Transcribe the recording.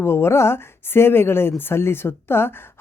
ಸೇವೆಗಳನ್ನು ಸಲ್ಲಿಸುತ್ತಾ.